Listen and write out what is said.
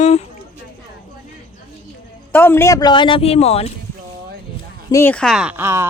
ต้มเรียบร้อยนะพี่หมอน นี่ค่ะ